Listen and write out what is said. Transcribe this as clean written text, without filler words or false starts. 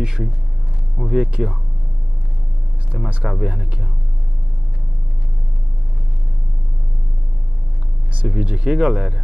Bicho, hein? Vamos ver aqui, ó. Se tem mais caverna aqui, ó. Esse vídeo aqui, galera.